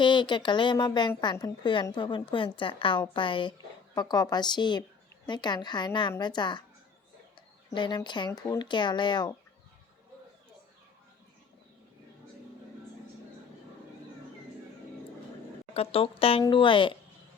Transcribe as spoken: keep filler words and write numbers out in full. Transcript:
แกก็เลยมาแบ่งปันเพื่อนๆ เพื่อเพื่อนๆจะเอาไปประกอบอาชีพในการขายน้ำเด้อจ้ะ ได้น้ำแข็งพูนแก้วแล้ว ก็ตกแต่งด้วย